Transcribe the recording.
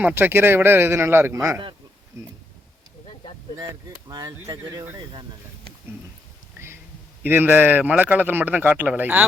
மற்ற கீரையை விட இது நல்லா இருக்குமா? இந்த இருக்கு, மற்ற கீரையை விட இதுதான் நல்லா இருக்கு. இது இந்த மழை காலத்தில் மட்டும்தான் காட்டில் விளையும்.